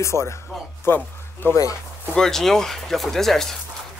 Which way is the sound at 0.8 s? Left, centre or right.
Left.